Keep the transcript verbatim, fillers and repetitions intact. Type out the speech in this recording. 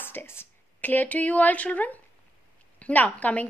Fastest. Clear to you all, children? Now coming